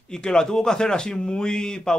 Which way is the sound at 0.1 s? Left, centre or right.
Centre.